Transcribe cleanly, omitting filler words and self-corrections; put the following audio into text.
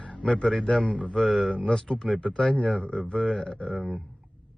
Ми перейдемо в наступне питання в.